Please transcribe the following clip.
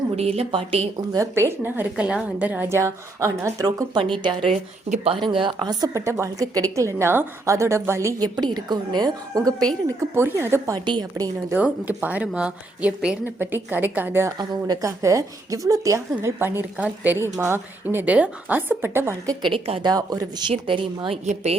முடியல பாட்டி, உங்க பேர்னா இருக்கலாம் அந்த ராஜா, ஆனா துரோகம் பண்ணிட்டாரு. இங்க பாருங்க, ஆசைப்பட்ட வாழ்க்கை கிடைக்கலன்னா அதோட வலி எப்படி இருக்கும்னு உங்க பேரனுக்கு புரியாத பாட்டி அப்படின்னதும், இங்க பாருமா, என் பேரனை பத்தி கதைக்காத, அவன் உனக்காக இவ்வளோ தியாகங்கள் பண்ணியிருக்கான் தெரியுமா? என்னது ஆசைப்பட்ட வாழ்க்கை கிடைக்காதா? ஒரு விஷயம் தெரியுமா, என் பேர்